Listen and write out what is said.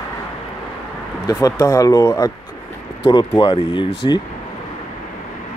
Dafa taxaloo ak trottoir yi, you see.